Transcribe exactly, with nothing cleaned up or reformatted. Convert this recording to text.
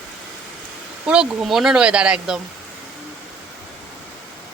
পুরো ঘুমোনোর ওয়েদার একদম।